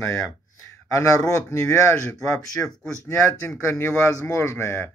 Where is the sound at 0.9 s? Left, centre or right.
Left.